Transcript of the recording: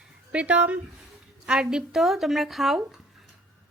প্রীতম আর দীপ্ত, তোমরা খাও।